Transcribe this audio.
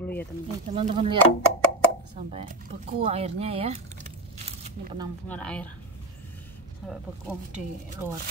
Dulu ya teman-teman. Teman-teman lihat sampai beku airnya ya. Ini penampungan air sampai beku di luar.